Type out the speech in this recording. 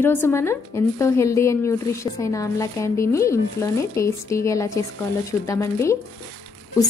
ఈరోజు మనం ఎంతో healthy and nutritious అయిన ఆమ్లా క్యాండీని ఇంట్లోనే టేస్టీగా ఎలా చేసుకోవాలో చూద్దామండి.